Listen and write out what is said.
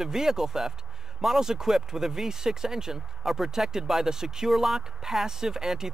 Vehicle theft, models equipped with a V6 engine are protected by the SecurLock passive anti